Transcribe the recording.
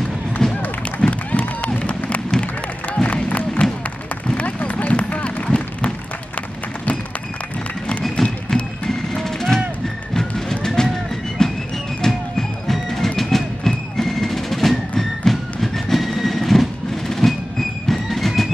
Michael's right in front, huh?